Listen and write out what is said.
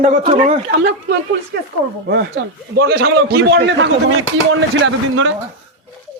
আমরা police case করবো, চল। বরকে সামলাও। কি বর্ণে থাকো তুমি? কি বর্ণে ছিলে এতদিন ধরে?